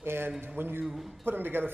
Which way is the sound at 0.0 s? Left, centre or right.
Right.